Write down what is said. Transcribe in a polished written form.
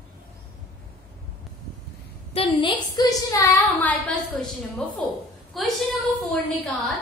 तो next question आया हमारे पास question number 4। Question number 4 ने कहा